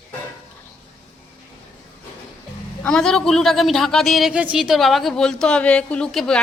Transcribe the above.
আমাদেরও কুলুটাকে আমি ঢাকা দিয়ে রেখেছি, তোর বাবাকে বলতে হবে কুলুকে।